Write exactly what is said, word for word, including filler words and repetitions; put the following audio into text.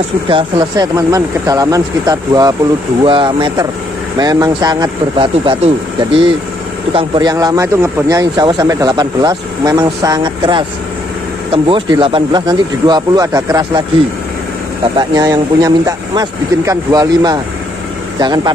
Sudah selesai teman-teman, kedalaman sekitar dua puluh dua meter. Memang sangat berbatu-batu. Jadi tukang bor yang lama itu ngebornya insya Allah sampai delapan belas, memang sangat keras. Tembus di delapan belas, nanti di dua puluh ada keras lagi. Bapaknya yang punya minta, Mas bikinkan dua puluh lima. Jangan.